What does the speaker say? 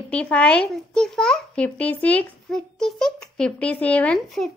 55, 55, 56, 56, 57.